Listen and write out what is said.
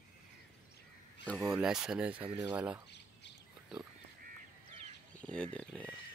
वो लहसुन है सामने वाला, तो ये देख रहे हैं।